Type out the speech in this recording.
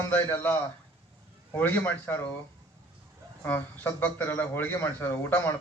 ಇಲ್ಲೆಲ್ಲ ಹೋಳ್ಗೆ ಮಾಡಿಸ್ಯಾರು, ಸದ್ಭಕ್ತರೆಲ್ಲ ಹೋಳ್ಗೆ ಮಾಡಿಸ್ಯಾರು, ಊಟ.